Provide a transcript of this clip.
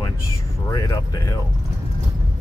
Went straight up the hill.